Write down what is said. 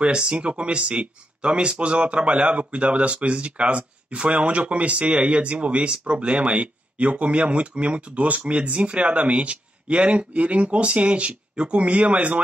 Foi assim que eu comecei. Então a minha esposa, ela trabalhava, eu cuidava das coisas de casa, e foi aonde eu comecei aí a desenvolver esse problema aí. E eu comia muito, comia muito doce, comia desenfreadamente, e era inconsciente. Eu comia, mas não